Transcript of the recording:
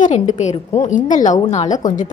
ரெண்டு பேருக்கும் இந்த லவ்னால கொஞ்சம்